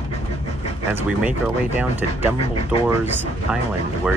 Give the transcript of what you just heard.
As we make our way down to Dumbledore's Island, where